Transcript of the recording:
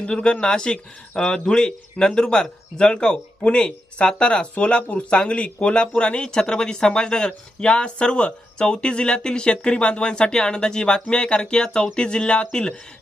सिंधुदुर्ग, नाशिक, धुळे, नंदुरबार, जळगाव, पुणे, सातारा, सोलापूर, सांगली, कोल्हापूर आणि छत्रपती संभाजीनगर या सर्व 34 जिल्ह्यातील शेतकरी बांधवांसाठी आनंदाची बातमी आहे, कारण की या 34 जिल्ह्यातील